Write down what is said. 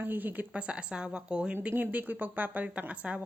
Hihigit pa sa asawa ko. Hindi hindi ko ipagpapalit ang asawa.